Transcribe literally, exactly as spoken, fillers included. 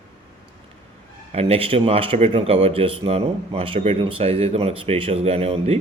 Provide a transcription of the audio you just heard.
And next master bedroom cover చేస్తున్నాను. Master bedroom size అయితే మనకు స్పేషియస్గానే ఉంది.